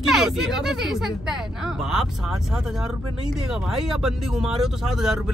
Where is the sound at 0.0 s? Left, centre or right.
Centre.